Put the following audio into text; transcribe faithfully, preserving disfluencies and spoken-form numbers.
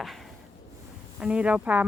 อันนี้เราพา